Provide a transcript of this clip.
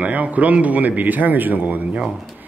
그런 부분에 미리 사용해 주는 거거든요.